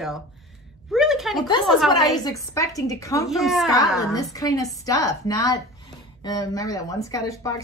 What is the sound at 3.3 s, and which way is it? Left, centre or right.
Speech, centre.